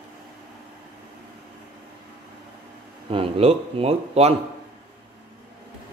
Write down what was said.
Hàng lướt mới toanh.